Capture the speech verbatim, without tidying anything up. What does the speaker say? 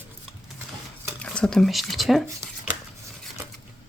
A co o tym myślicie?